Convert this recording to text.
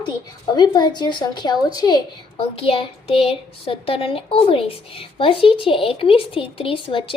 અવિભાજ્ય સંખ્યાઓ છે 11, 13, 17 અને 19. પછી છે 21થી 30 વચ્ચે.